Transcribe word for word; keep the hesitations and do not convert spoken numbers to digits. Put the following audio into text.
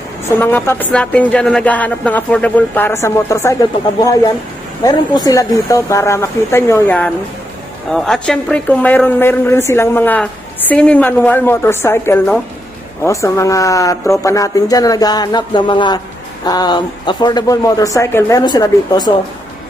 So mga paps natin dyan na naghahanap ng affordable para sa motorcycle, pangkabuhayan, mayroon po sila dito para makita nyo yan. Oh, at syempre kung mayroon, mayroon rin silang mga semi-manual motorcycle, no? Oh, sa mga tropa natin dyan na naghahanap ng mga um, affordable motorcycle, meron sila dito. So,